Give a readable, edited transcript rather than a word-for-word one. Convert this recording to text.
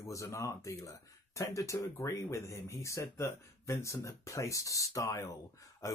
Was an art dealer, tended to agree with him. He said that Vincent had placed style